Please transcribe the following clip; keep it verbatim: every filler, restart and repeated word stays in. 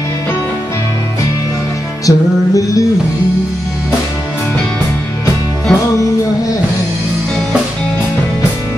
Turn me loose from your hand.